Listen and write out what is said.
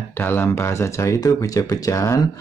Dalam bahasa Jawa itu beja-bejan.